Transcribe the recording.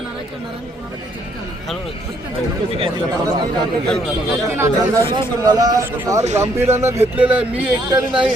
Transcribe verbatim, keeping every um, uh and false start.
मला फार गांभीर्यानं घेतलेलं आहे. मी एकट्याने नाही.